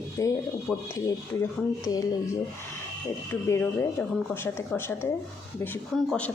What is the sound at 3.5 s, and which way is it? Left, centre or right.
A woman's voice, centre.